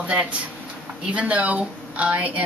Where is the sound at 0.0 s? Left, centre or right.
Right.